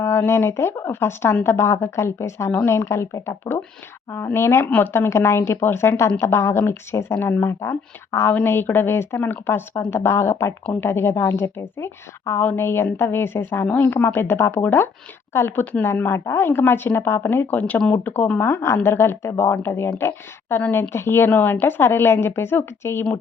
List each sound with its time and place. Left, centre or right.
0.0 s a woman's voice: left
8.3 s a woman's voice: left
20.6 s a woman's voice: left